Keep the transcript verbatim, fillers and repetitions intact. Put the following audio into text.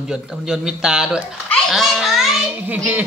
ยนต์หุ่นยนต์มีตาด้วย